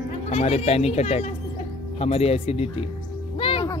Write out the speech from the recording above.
हमारे panic attack, हमारी acidity.